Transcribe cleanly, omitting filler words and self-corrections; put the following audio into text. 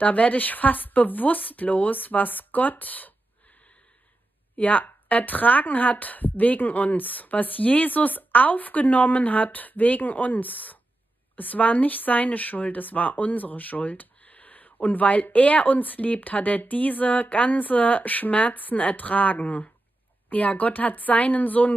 Da werde ich fast bewusstlos, was Gott ja ertragen hat wegen uns, was Jesus aufgenommen hat wegen uns. Es war nicht seine Schuld, es war unsere Schuld. Und weil er uns liebt, hat er diese ganze Schmerzen ertragen. Ja, Gott hat seinen Sohn